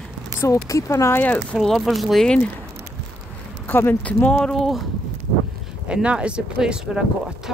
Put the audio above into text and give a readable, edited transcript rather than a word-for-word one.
So keep an eye out for Lovers Lane coming tomorrow, and that is the place where I got a